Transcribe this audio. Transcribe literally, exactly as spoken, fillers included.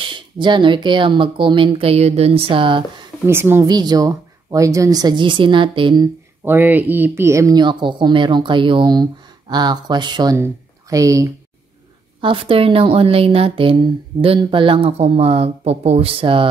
Dyan, or kaya mag-comment kayo dun sa mismong video or dun sa G C natin, or i-P M nyo ako kung meron kayong uh, question. Okay. After ng online natin, dun pa lang ako magpo-post sa